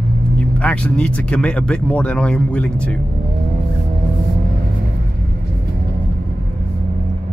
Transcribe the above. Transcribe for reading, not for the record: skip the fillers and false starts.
You actually need to commit a bit more than I am willing to.